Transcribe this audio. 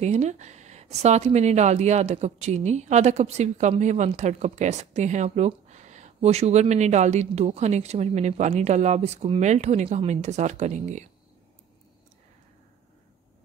हैं ना। साथ ही मैंने डाल दिया आधा कप चीनी, आधा कप से भी कम है, 1/3 कप कह सकते हैं आप लोग। वो शुगर मैंने डाल दी, 2 खाने के चम्मच मैंने पानी डाला। अब इसको मेल्ट होने का हम इंतज़ार करेंगे।